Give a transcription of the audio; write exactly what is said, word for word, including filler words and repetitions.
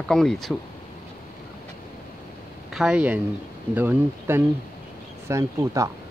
公里处，开眼轮登山步道。